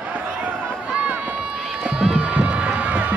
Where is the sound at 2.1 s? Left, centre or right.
Right.